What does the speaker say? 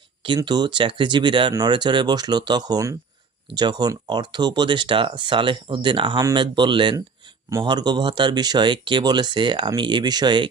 কিন্তু চাকরিজীবীরা নড়েচড়ে বসল তখন, যখন অর্থ উপদেষ্টা সালেহউদ্দিন আহমেদ বললেন, মহার্ঘ ভাতার বিষয়ে কে বলেছে আমি এ বিষয়ে